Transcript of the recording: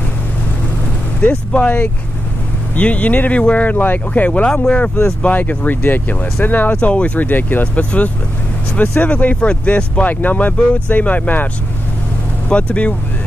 This bike, you need to be wearing like, okay, what I'm wearing for this bike is ridiculous. And now it's always ridiculous, but specifically for this bike. Now my boots, they might match, but to be